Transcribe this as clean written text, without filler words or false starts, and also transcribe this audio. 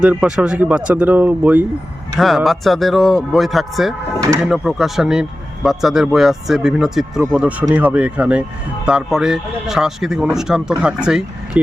পাশাপাশি কি বাচ্চাদেরও বই? হ্যাঁ, বাচ্চাদেরও বই থাকছে, বিভিন্ন প্রকাশনীর বাচ্চাদের বই আসছে, বিভিন্ন চিত্র প্রদর্শনী হবে এখানে, তারপরে সাংস্কৃতিক অনুষ্ঠান তো থাকছেই।